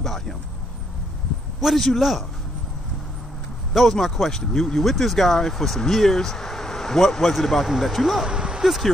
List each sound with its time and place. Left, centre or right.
0.0 s a sound: centre
1.6 s speech: centre
3.7 s speech: centre
8.3 s speech: centre